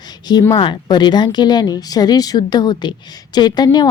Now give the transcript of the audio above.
ही माळ परिधान केल्याने शरीर शुद्ध होते, चैतन्य.